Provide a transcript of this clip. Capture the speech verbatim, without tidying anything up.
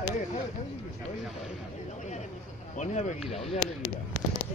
Eh, jarri, jarri, bai, bai, bai. Honea begira, honea begira.